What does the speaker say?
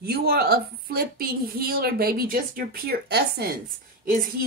You are a flipping healer, baby. Just your pure essence is